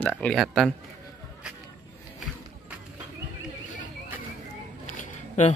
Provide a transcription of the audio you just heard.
Nggak kelihatan. Nah,